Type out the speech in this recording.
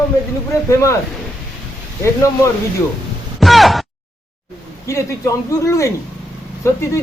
মেদিনীপুরে ফেমাস, 1 নম্বর ভিডিও। কি রে, তুই চমকি উঠলু কেনি? সত্যি তুই?